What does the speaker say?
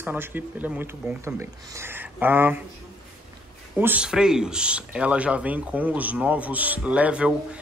Canote aqui, ele é muito bom também. Os freios, ela já vem com os novos Level.